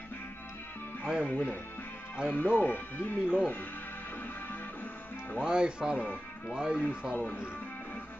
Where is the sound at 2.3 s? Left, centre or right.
Left.